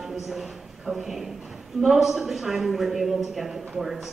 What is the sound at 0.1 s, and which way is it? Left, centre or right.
A man's voice, centre.